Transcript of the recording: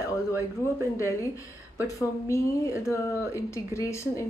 Although I grew up in Delhi, but for me, the integration in